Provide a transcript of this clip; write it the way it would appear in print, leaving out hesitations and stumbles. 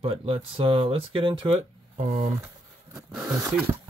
But let's get into it and see.